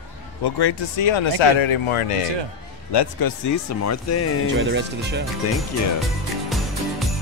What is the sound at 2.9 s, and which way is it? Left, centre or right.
Speech, left.